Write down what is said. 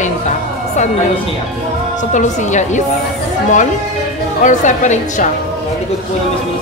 Saan yun? Lucia. Santa Lucia is mall or separate siya? Sa likod po na mismo.